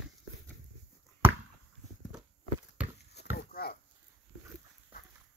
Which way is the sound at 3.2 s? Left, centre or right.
Left.